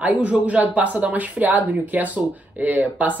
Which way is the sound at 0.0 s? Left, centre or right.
Right.